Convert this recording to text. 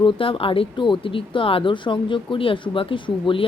প্রতাপ আর একটু অতিরিক্ত আদর সংযোগ করিয়া সুভাকে সু বলিয়া।